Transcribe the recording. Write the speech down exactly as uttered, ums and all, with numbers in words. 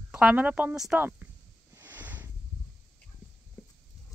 Climbing up on the stump.